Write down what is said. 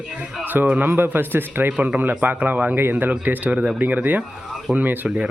So நம்ம first try பண்ணுறோம்ல, பார்க்கலாம் வாங்க எந்த அளவுக்கு டேஸ்ட் வருது அப்படிங்கிறதையும் உண்மையை சொல்லிடுறோம்.